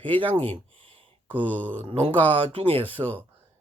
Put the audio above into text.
회장님 그 농가 중에서.